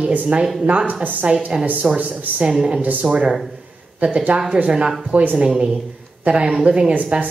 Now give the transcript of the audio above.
Is not a site and a source of sin and disorder, that the doctors are not poisoning me, that I am living as best.